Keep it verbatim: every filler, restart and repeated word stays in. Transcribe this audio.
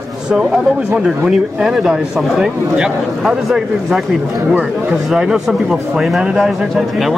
So I've always wondered, when you anodize something, yep. how does that exactly work? Because I know some people flame anodize their titanium. That